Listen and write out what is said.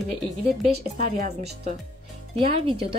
Ile ilgili 5 eser yazmıştı. Diğer videoda